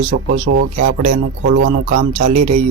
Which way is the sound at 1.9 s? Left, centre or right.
Right.